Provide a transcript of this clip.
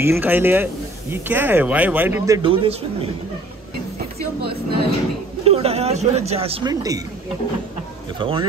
Green काय लिया है? ये क्या है? Why did they do this with me? It's your personality. Dude, I asked for a jasmine tea. If I wanted